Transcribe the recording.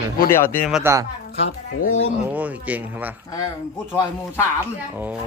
ผู้เดียวตีมาตา ครับผม โอ้เก่งครับป่ะ ผู้ซอยหมู่3 โอ้